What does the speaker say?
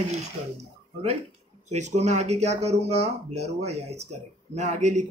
Use करूंगा। Alright, सो इसको मैं आगे क्या करूंगा, ब्लर हुआ या it's correct, मैं आगे लिखूंगा।